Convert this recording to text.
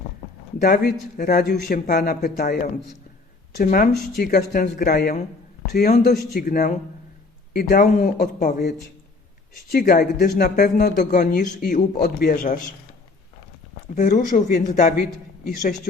Dawid radził się Pana, pytając: czy mam ścigać tę zgraję, czy ją doścignę? I dał mu odpowiedź: ścigaj, gdyż na pewno dogonisz i łup odbierzesz. Wyruszył więc Dawid i 6.